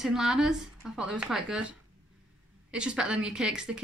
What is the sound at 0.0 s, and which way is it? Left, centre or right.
A woman's voice, centre.